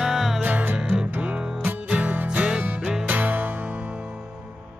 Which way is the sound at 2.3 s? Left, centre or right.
Right.